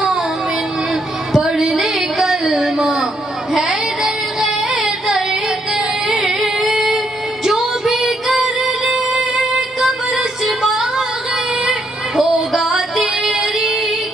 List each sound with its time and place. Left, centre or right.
1.3 s a sound: centre
4.0 s music: centre
12.2 s female singing: centre